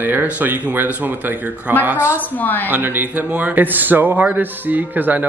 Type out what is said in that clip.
Layer, so you can wear this one with like your cross, My cross one underneath it more. It's so hard to see because I know